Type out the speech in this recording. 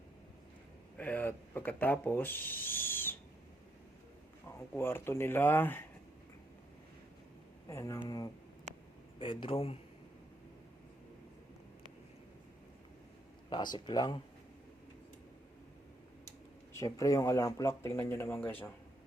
At pagkatapos, ang kwarto nila, ayan ang bedroom. Classic lang. Siyempre yung alarm clock, tingnan nyo naman guys, oh.